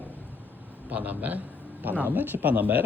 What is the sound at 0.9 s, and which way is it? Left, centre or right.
Speech, right.